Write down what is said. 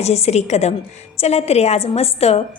राजश्री कदम. चला तरी आज मस्त.